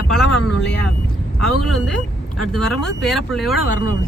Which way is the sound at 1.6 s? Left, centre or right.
Centre.